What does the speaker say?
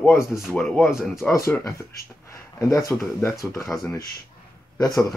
Was, this is what it was, and it's Aser, and finished. And that's how the Chazon Ish.